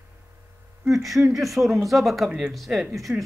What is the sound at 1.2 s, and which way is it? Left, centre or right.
Speech, centre.